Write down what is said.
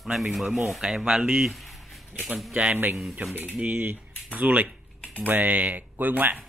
Hôm nay mình mới mua một cái vali để con trai mình chuẩn bị đi du lịch về quê ngoại.